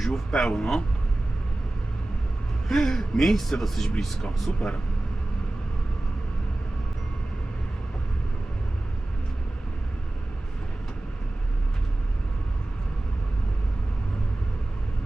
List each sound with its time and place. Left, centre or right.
0.0 s speech: centre
2.6 s speech: centre